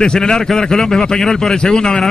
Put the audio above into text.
En el arco de la Colombia va Peñarol por el segundo.